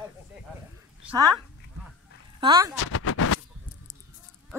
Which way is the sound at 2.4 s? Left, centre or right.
Centre.